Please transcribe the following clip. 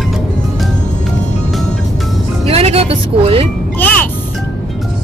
You wanna go to school? Yes.